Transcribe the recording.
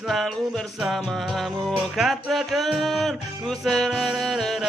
Selalu bersamamu. Katakan ku.